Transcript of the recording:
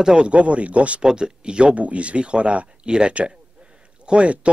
Tada odgovori Gospod Jobu iz vihora i reče: Ko je to